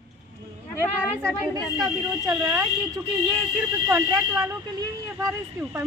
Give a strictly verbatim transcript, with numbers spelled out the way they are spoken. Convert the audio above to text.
F R S attendance का विरोध चल रहा है कि चूंकि ये सिर्फ कॉन्ट्रैक्ट वालों के लिए ही F R S के ऊपर।